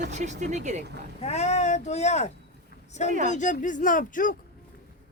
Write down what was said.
Çeşitine ne gerek var? He, doyar. Sen Doyar. doyacaksın, biz ne yapacak?